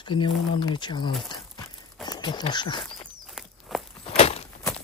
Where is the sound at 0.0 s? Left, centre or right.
Centre.